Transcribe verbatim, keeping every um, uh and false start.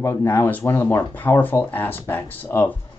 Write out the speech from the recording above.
About now is one of the more powerful aspects of